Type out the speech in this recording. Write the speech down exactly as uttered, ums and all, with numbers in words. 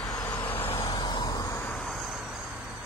(no speech)